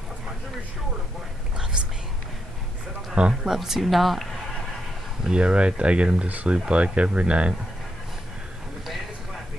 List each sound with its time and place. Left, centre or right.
3.4 s speech: centre
5.2 s speech: right
6.2 s speech: right
6.7 s speech: right